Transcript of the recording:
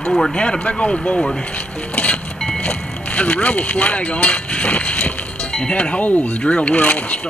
Board had a big old board, had a rebel flag on it, and had holes drilled where all the